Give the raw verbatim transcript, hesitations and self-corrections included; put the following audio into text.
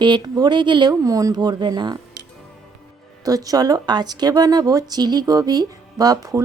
পেট ভরে গেলেও মন ভরবে না। তো চলো আজকে বানাবো চিলি গোবি বা ফুল।